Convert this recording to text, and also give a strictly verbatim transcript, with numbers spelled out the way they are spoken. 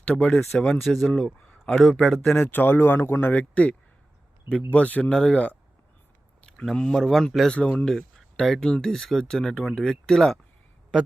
కష్టపడి సెవెన్ సీజన్లో అడుగు పెడితేనే చాలు అనుకున్న వ్యక్తి బిగ్ బాస్ విన్నర్గా నెంబర్ వన్ ప్లేస్లో ఉండి టైటిల్ని తీసుకొచ్చినటువంటి వ్యక్తిలా.